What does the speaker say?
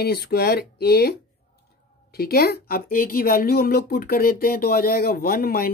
Square ए, ठीक है। अब ए की वैल्यू हम लोग पुट कर देते हैं तो आ जाएगा 1 -